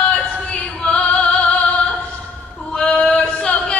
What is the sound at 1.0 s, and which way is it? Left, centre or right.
Music, left.